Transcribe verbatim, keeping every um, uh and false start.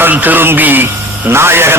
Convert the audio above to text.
திரும்பி நாயகன்.